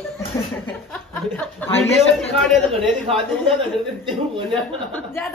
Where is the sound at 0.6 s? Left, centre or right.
Centre.